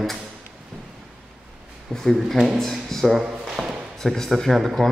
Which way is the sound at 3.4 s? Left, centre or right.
Centre.